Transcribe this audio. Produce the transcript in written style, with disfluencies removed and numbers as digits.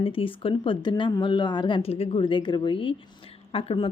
తీసుకొని పొద్దున్నే అమ్మోళ్ళు 6 గంటలకి గుడి దగ్గర పోయి అక్కడ.